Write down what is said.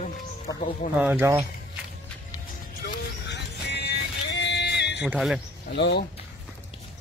पापा को फोन। हाँ जाओ, उठा ले। हेलो।